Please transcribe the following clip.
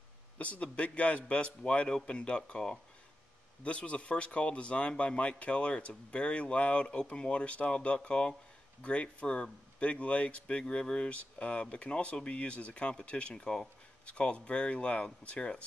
This is the Big Guy's Best wide open duck call. This was the first call designed by Mike Keller. It's a very loud open water style duck call. Great for big lakes, big rivers, but can also be used as a competition call. This call is very loud. Let's hear it.